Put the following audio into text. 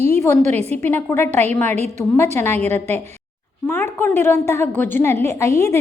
ಈ ಒಂದು ರೆಸಿಪಿನ ಕೂಡ ಟ್ರೈ ಮಾಡಿ, ತುಂಬ ಚೆನ್ನಾಗಿರುತ್ತೆ. ಮಾಡ್ಕೊಂಡಿರುವಂತಹ ಗೊಜ್ಜಿನಲ್ಲಿ 5.